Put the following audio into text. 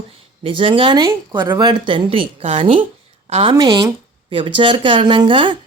నిజంగానే కుర్రవాడి తండ్రి, కానీ ఆమె వ్యభిచార కారణంగా.